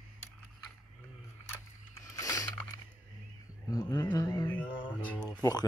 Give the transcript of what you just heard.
No. Fucking.